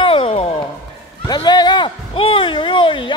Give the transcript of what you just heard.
Le pega. Uy, uy, uy.